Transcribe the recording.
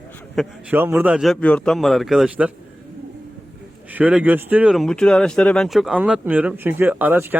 Şu an burada acayip bir ortam var arkadaşlar. Şöyle gösteriyorum. Bu tür araçları ben çok anlatmıyorum. Çünkü araç